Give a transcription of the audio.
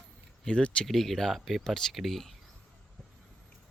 ಇದು ಚಿಕಡಿ ಗಿಡ, ಪೇಪರ್ ಚಿಕಡಿ.